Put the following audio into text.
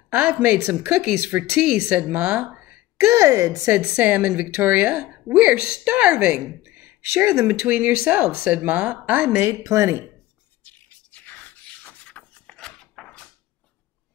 I've made some cookies for tea, said Ma. Good, said Sam and Victoria. We're starving. Share them between yourselves, said Ma. I made plenty.